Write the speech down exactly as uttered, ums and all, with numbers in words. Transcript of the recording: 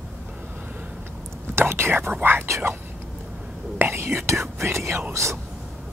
Don't you ever watch um, any YouTube videos?